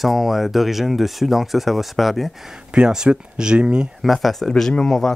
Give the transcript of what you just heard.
D'origine dessus, donc ça va super bien. Puis ensuite, j'ai mis ma façade, j'ai mis mon